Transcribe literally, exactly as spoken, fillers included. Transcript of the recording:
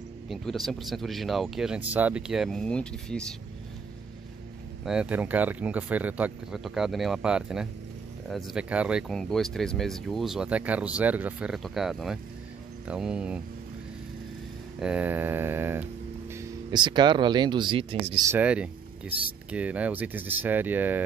Pintura cem por cento original, que a gente sabe que é muito difícil, né? Ter um carro que nunca foi retocado em nenhuma parte, né? Às vezes vê carro aí com dois, três meses de uso, até carro zero que já foi retocado, né? Então, é... esse carro, além dos itens de série, que, que, né, os itens de série é